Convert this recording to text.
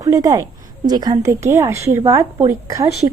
খুলে দেয়, যেখান থেকে আশীর্বাদ, পরীক্ষা,